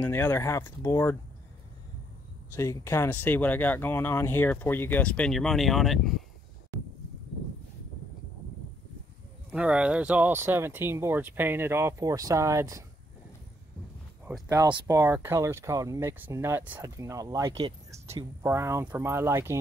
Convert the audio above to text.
Than the other half of the board, so you can kind of see what I got going on here before you go spend your money on it. All right, there's all 17 boards painted, all four sides with Valspar. Color's called Mixed Nuts. I do not like it. It's too brown for my liking.